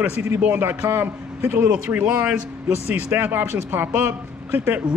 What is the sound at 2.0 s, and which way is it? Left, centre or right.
Speech, right.